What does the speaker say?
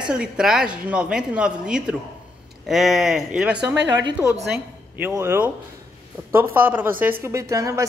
Essa litragem de 99 litros, ele vai ser o melhor de todos, hein? Eu tô falando pra vocês que o Britânia vai